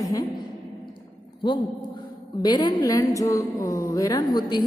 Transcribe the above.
हैं वो बेरन लैंड जो वीरान होती है।